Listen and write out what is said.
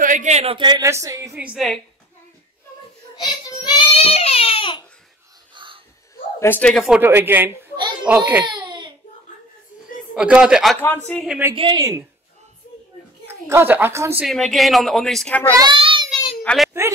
Again, okay? Let's see if he's there. It's me. Let's take a photo again. Okay. Oh God, I can't see him again. God, I can't see him again on this camera. Where